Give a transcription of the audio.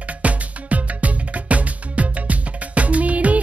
मेरी।